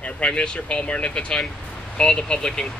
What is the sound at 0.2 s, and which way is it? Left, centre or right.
Speech, centre.